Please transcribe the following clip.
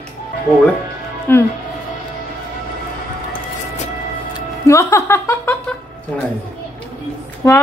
먹어볼래? 응. 장난 아니지? 와.